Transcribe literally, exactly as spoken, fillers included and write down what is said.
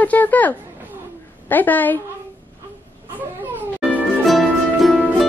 Joe, go. Bye-bye.